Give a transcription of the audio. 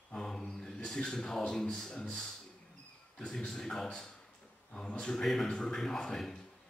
The 16,000 and the things that he got as repayment for looking after him.